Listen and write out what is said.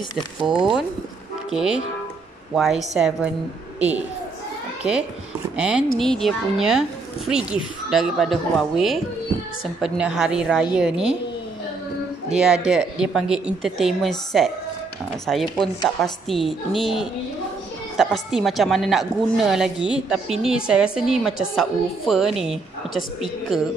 Is the phone. Okay, Y7A. Okay, and ni dia punya free gift daripada Huawei sempena hari raya ni. Dia ada, dia panggil entertainment set. Saya pun tak pasti ni, tak pasti macam mana nak guna lagi, tapi ni saya rasa ni macam subwoofer ni, macam speaker.